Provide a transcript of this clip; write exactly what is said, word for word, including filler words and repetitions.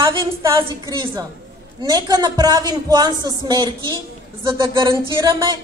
Справим с тази криза. Нека направим план с мерки, за да гарантираме.